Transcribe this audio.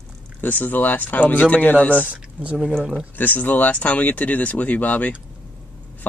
This is the last time we get to do this. I'm zooming in on this. This is the last time we get to do this with you, Bobby.